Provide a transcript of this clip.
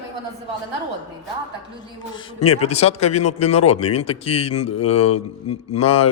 Його називали народний, да? Так люди його Ні, 50-ка він от не народний, він такий на.